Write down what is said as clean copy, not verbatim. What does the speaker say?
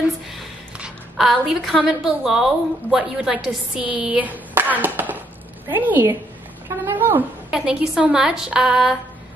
Leave a comment below what you would like to see. Benny, turn on my phone. Yeah, thank you so much.